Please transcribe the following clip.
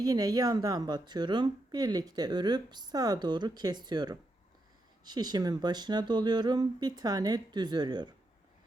Yine yandan batıyorum. Birlikte örüp sağa doğru kesiyorum. Şişimin başına doluyorum. Bir tane düz örüyorum.